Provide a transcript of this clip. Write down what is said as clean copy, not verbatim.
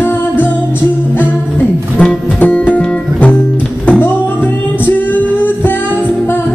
I go to LA, more than 2,000 miles.